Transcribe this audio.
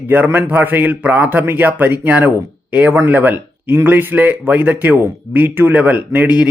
German ഭാഷയിൽ പ്രാഥമിക പരിജ്ഞാനവും A1 level, ഇംഗ്ലീഷിലെ വൈദഗ്ധ്യവും B2 level നേടിയിരിക്കണം.